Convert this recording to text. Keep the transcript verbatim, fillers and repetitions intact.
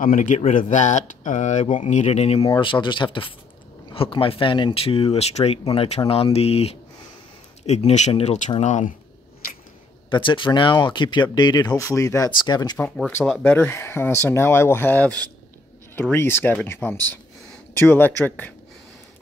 I'm gonna get rid of that. Uh, I won't need it anymore, so I'll just have to f hook my fan into a straight. When I turn on the ignition, it'll turn on. That's it for now. I'll keep you updated. Hopefully that scavenge pump works a lot better. Uh, so now I will have three scavenge pumps, two electric,